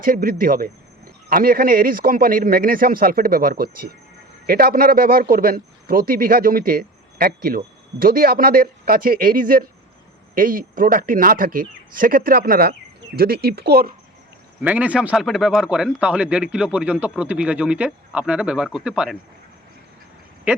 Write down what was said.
গাছের বৃদ্ধি হবে। আমি এখানে এরিজ কোম্পানির ম্যাগনেসিয়াম সালফেট ব্যবহার করছি। এটা আপনারা ব্যবহার করবেন প্রতি বিঘা জমিতে 1 কিলো। যদি আপনাদের কাছে এরিজের এই প্রোডাক্টটি না থাকে, সেক্ষেত্রে আপনারা যদি ইফকোর ম্যাগনেসিয়াম সালফেট ব্যবহার করেন তাহলে 1.5 কিলো পর্যন্ত প্রতি বিঘা জমিতে আপনারা ব্যবহার করতে পারেন।